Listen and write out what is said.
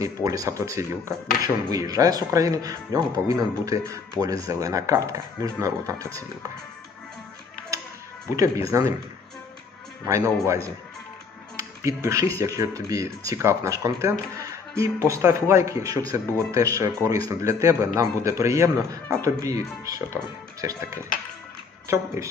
Поліс автоцивілка. Якщо він виїжджає з України, в нього повинен бути поліс зелена картка, міжнародна автоцивілка. Будь обізнаним, май на увазі. Підпишись, якщо тобі цікав наш контент, і постав лайк, якщо це було теж корисно для тебе, нам буде приємно, а тобі все там все ж таки. Цьому і все.